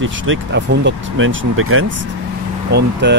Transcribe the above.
Strikt auf 100 Menschen begrenzt. Und